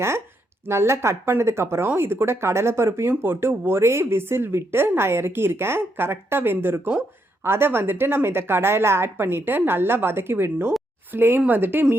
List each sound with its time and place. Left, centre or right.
0.7 s speech: right